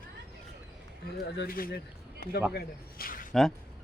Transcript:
அது வரைக்கும் இந்த பக்கம். ஆ.